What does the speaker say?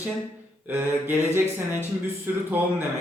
Için gelecek sene için bir sürü tohum demek.